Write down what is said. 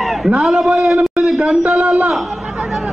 48 గంటలల్లా.